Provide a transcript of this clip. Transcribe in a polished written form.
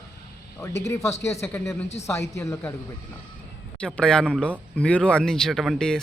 Degree first year, second year నుంచి సాహిత్యంలోకి అడుగుపెట్టిన. ప్రయాణంలో మీరు అందించినటువంటి.